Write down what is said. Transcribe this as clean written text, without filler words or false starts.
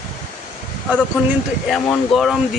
ততক্ষণ কিন্তু এমন গরম।